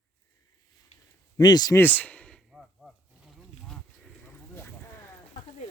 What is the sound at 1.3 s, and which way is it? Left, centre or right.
Speech, left.